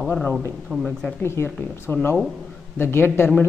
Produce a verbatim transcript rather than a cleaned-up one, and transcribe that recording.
Our routing from exactly here to here. So now the gate terminal.